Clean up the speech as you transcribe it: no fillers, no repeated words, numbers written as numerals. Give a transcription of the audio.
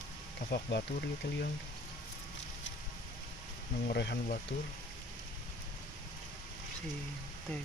Tapak batur ieu teh liang. Ngorehan batur. Si.